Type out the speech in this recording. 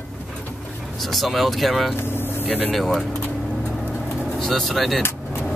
So I sell my old camera, get a new one. So that's what I did.